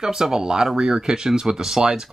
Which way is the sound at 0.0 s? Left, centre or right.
Centre.